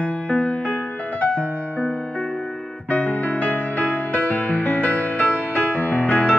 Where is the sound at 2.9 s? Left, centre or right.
Left.